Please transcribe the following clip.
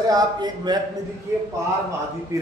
आप एक मैप में देखिए, पार महाद्वीपीय।